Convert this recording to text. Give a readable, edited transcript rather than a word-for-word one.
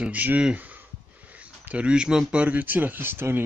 Takže tady už mám pár věcí nachystaných.